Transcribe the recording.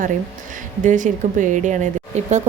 പറയും. ഇത് ശരിക്കും പേടിയാണ്. ഇത് ഇപ്പോൾ.